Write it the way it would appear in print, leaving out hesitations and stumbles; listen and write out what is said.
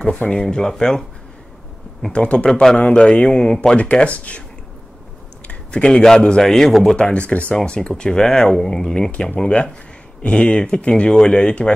Microfoninho de lapela. Então estou preparando aí um podcast. Fiquem ligados aí, eu vou botar na descrição assim que eu tiver, ou um link em algum lugar. E fiquem de olho aí que vai